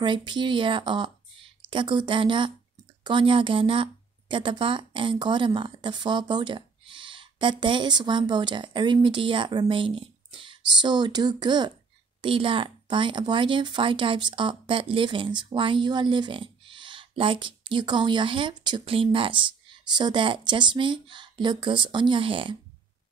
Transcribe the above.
Great period of Kakusandha, Konagamana, Kassapa, and Gautama, the four Buddha. But there is one Buddha, Arimitiya, remaining. So do good, Sila, by avoiding five types of bad livings while you are living. Like you comb your hair to clean mess, so that jasmine look good on your hair.